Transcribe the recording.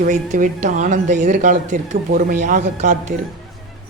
வைத்துவிட்டு ஆனந்த எதிர்காலத்திற்கு பொறுமையாக காத்திரு.